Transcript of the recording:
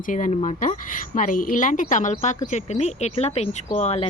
మంచిదన్నమాట. మరి ఇలాంటి తమలపాకు చెట్టుని ఎట్లా పెంచుకోవాలని.